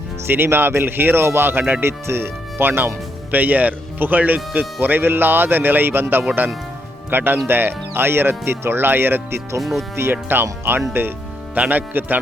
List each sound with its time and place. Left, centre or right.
0.3 s speech: right
1.8 s speech: right
9.6 s speech: centre
9.9 s speech: right